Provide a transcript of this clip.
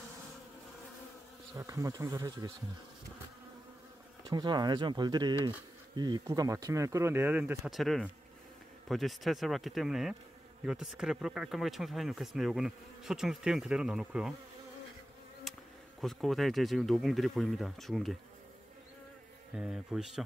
싹 한번 청소를 해주겠습니다. 청소를 안 해주면 벌들이 이 입구가 막히면 끌어내야 되는데 사체를 벌들이 스트레스를 받기 때문에 이것도 scraper로 깔끔하게 청소해 놓겠습니다. 요거는 소충 스틱은 그대로 넣어놓고요. 곳곳에 이제 지금 노봉들이 보입니다. 죽은 게. 예, 보이시죠?